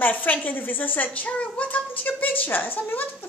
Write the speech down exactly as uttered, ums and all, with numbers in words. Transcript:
My friend came to visit and said, Cherry, what happened to your picture? I said, I mean, what?